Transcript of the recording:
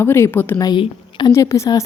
ఆవిరైపోతున్నాయి అని చెప్పి.